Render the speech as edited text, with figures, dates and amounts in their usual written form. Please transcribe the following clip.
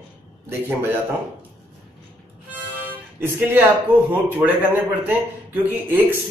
देखिए मैं बजाता हूं। इसके लिए आपको होंठ चौड़े करने पड़ते हैं, क्योंकि एक